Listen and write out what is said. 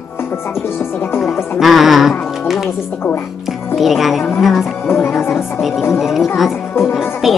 Puzza di piscio e segatura, questa è Ah. e non esiste cura. Ti regalerò una rosa rossa per dipingere ogni cosa. Una rosa.